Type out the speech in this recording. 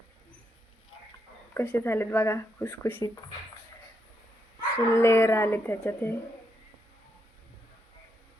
कसे झालेत बघा, खुसखुशीत लेअर आले त्याच्यात हे.